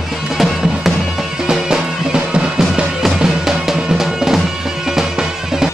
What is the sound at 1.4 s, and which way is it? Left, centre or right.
Music, centre.